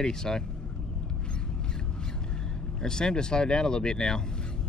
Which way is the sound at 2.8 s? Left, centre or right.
Centre.